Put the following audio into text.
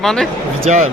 Many? Widziałem.